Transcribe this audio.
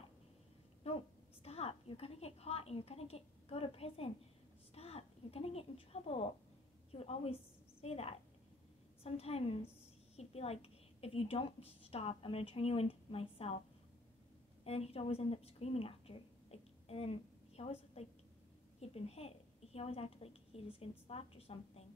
No, stop. You're gonna get caught and you're gonna go to prison. Stop. You're gonna get in trouble. He would always say that. Sometimes he'd be like, if you don't stop, I'm gonna turn you into myself. And then he'd always end up screaming after. Like, and then he always looked like he'd been hit. He always acted like he just getting slapped or something.